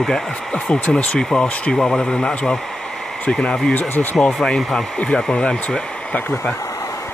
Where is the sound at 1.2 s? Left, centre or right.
Centre.